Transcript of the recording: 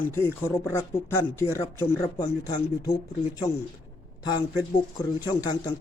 ที่เคารพรักทุกท่านที่รับชมรับฟังอยู่ทาง YouTube หรือช่อง ทาง Facebook หรือช่องทางต